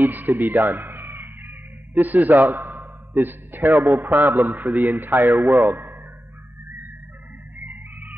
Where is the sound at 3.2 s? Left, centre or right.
Right.